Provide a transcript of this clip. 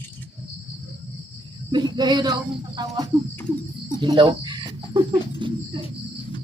May gayo daw akong katawan. Hilaw.